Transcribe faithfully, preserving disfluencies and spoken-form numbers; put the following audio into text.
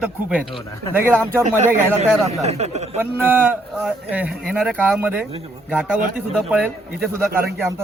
खूप आहेत, लगेच आमच्यावर मजा घ्यायला तयार असतात. पण अ, येणाऱ्या काळामध्ये घाटावरती सुद्धा पळेल, इथे सुद्धा, कारण की आमचा.